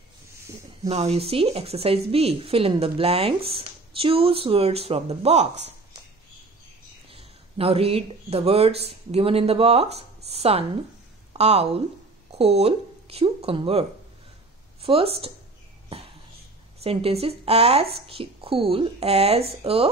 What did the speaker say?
Now you see exercise B. Fill in the blanks. Choose words from the box. Now read the words given in the box. Sun, owl, coal, cucumber. First sentence is as cool as a.